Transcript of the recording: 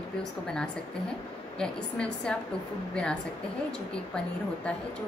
पे उसको बना सकते हैं, या इस मिल्क से आप टोफू भी बना सकते हैं, जो कि एक पनीर होता है जो।